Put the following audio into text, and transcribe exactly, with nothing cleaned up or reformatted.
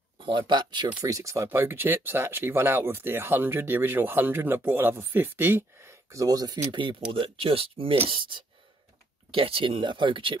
My batch of three sixty-five poker chips, I actually run out with the hundred, the original hundred, and I brought another fifty because there was a few people that just missed getting a poker chip.